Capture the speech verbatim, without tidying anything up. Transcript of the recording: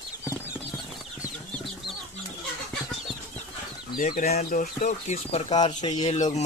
देख रहे हैं दोस्तों किस प्रकार से ये लोग।